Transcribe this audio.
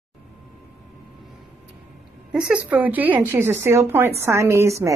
This is Fuji, and she's a Seal Point Siamese mix.